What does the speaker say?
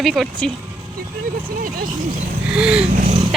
আমি করছি।